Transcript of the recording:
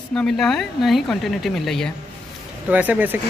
ना मिल रहा है ना ही कंटिन्यूटी मिल रही है। तो वैसे बेसिकली।